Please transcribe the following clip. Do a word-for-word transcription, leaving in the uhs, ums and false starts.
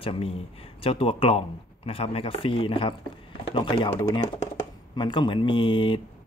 จะมีเจ้าตัวกล่องนะครับ McAfee นะครับ ลองเขย่าดูเนี่ย มันก็เหมือนมี